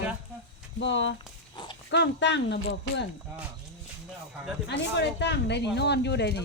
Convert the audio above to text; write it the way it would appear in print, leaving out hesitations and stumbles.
บอกล้องตั้งนะบอกเพื่อน อันนี้ก็ได้ตั้งได้นี่นอนอยู่ได้นี่